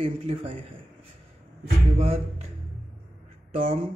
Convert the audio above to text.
Amplify है। उसके बाद टॉम।